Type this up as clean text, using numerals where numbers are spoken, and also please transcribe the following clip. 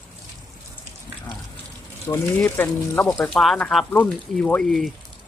ตัวนี้เป็นระบบไฟฟ้านะครับ รุ่น EVOE.